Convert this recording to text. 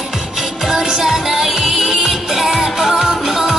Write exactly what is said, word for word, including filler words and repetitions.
一人じゃないって思う。